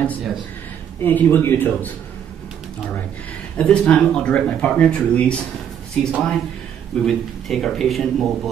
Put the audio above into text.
Yes. And can you wiggle your toes? All right. At this time, I'll direct my partner to release C-spine. We would take our patient, mobile.